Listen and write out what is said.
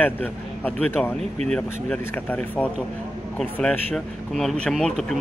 LED a due toni, quindi la possibilità di scattare foto col flash con una luce molto più